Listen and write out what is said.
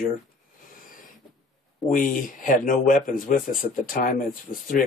We had no weapons with us at the time. It was 3